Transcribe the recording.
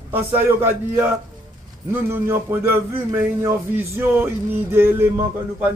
An sa yo ka di a, nou, nou ni an pwen dè vi, mé i ni an vizyon, i ni dé éléman ke nou pa